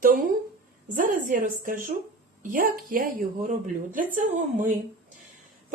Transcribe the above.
Тому зараз я розкажу, як я його роблю. Для цього ми